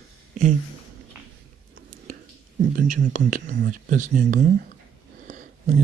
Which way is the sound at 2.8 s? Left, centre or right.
Right.